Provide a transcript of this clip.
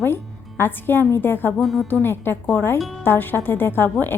আজকে আমি দেখাবো নতুন একটা কড়াই, তার সাথে দেখাবো।